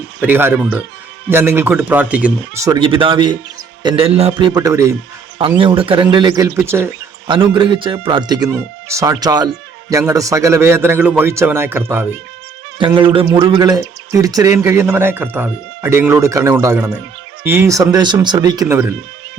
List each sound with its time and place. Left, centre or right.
0.2 s speech: centre
12.8 s speech: centre